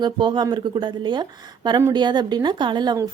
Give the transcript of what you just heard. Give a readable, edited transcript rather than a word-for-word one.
போகாமல் இருக்கக்கூடாது இல்லையா? வர முடியாது அப்படின்னா காலையில் அவங்க.